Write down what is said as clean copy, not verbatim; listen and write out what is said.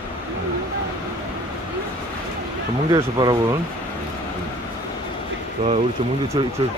전망대에서 바라본, 자, 우리 전망대 저.